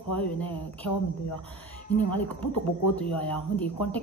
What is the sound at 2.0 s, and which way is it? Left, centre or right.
Speech, left.